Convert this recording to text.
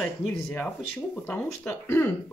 Нельзя. Почему? Потому что